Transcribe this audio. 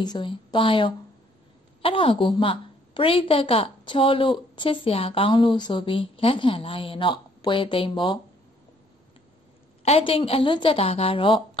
ဆိုရင်သွားရော။အဲ့ဒါကိုမှပရိသတ်ကချောလို့ချစ်စရာကောင်းလို့ဆိုပြီးလက်ခံလိုက်ရင်တော့ပွဲသိမ်းပေါ့။ Acting အလွတ်ကျက်တာကတော့။